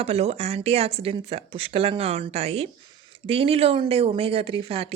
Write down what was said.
చేపలో anti oxidants పుష్కలంగా ఉంటాయి. దీనిలో ఉండే ఒమేగా 3 ఫ్యాటీ